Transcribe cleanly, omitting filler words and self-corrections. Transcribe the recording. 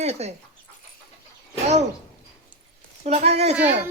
घ्यायचंय? हो, तुला काय घ्यायचं?